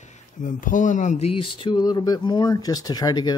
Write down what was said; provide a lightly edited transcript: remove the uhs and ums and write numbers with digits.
I've been pulling on these two a little bit more just to try to get